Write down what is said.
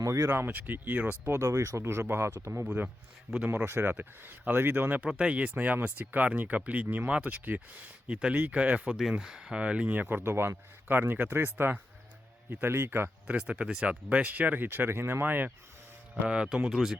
Кормові рамочки, і розплода вийшло дуже багато, тому будемо розширяти. Але відео не про те, є в наявності карніка плідні маточки, італійка F1, лінія Кордован, карніка 300, італійка 350. Без черги, черги немає. Тому, друзі,